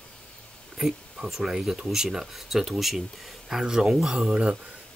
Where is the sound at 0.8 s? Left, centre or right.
Centre.